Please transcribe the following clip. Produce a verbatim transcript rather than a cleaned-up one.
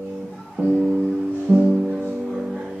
(no speech)